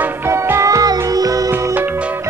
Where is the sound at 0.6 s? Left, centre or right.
Right.